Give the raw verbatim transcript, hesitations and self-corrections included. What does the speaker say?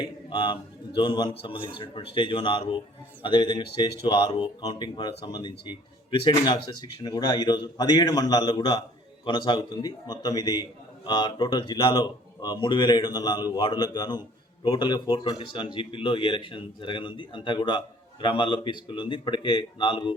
ఆ, జోన్ వన్కి సంబంధించినటువంటి stage one RO, అదేవిధంగా stage two RO counting సంబంధించి ప్రిసైడింగ్ ఆఫీసర్ శిక్షణ కూడా ఈరోజు పదిహేడు మండలాల్లో కూడా కొనసాగుతుంది. మొత్తం ఇది ఆ, టోటల్ జిల్లాలో మూడు వేల ఏడు వందల నాలుగు వార్డులకు గాను టోటల్గా four twenty seven జీపీల్లో ఈ ఎలక్షన్ జరగనుంది. అంతా కూడా గ్రామాల్లో పీస్ఫుల్ ఉంది. ఇప్పటికే నాలుగు.